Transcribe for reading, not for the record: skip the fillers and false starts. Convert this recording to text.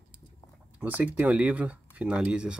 Você que tem o livro, finalize essa.